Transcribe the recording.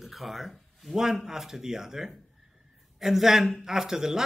The car, one after the other, and then after the last